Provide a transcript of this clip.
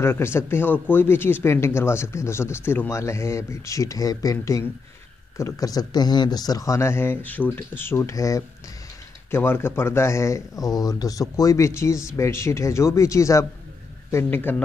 Order कर सकते हैं और कोई भी चीज़ पेंटिंग करवा सकते हैं दोस्तों। दस्ती रुमाल है, बेडशीट है, पेंटिंग कर सकते हैं, दस्तरखाना है, सूट है, किवाड़ का पर्दा है और दोस्तों कोई भी चीज़, बेडशीट है, जो भी चीज़ आप पेंटिंग करना।